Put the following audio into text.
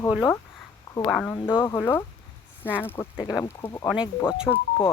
হলো, খুব আনন্দ হলো, স্নান করতে গেলাম খুব অনেক বছর পর।